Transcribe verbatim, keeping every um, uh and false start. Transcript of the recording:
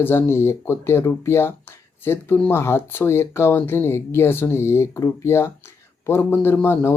હજારને એકોતેર રૂપિયા, જેતપુરમાં સાતસો એકાવનથી લઈને અગિયારસો ને એક રૂપિયા, પોરબંદરમાં નવ.